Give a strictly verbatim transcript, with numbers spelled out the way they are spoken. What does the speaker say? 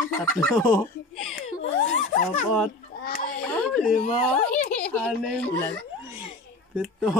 Tatlo. Apat. Lima. Anim. Ilan? Pito.